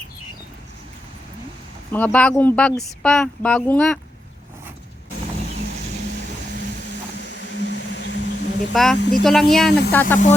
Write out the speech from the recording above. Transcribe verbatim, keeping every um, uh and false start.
Mga bagong bags pa. Bago nga. Di ba? Dito lang yan, nagtatapon.